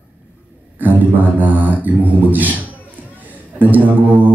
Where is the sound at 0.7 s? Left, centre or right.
Right.